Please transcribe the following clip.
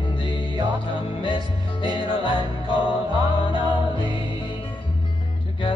The autumn mist in a land called Honah Lee. Together.